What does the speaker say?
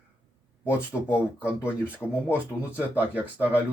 Подступов к Антонівському мосту. Ну, це так, як стара.